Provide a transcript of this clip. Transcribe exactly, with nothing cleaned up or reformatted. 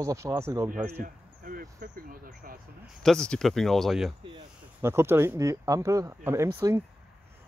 Straße, glaube ich, heißt die. Ja, ja. Pöppinghauser Straße, ne? Das ist die Pöppinghauser hier. Die erste. Dann kommt da hinten die Ampel am Emsring.